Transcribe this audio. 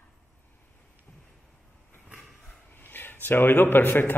Se ha oído perfectamente.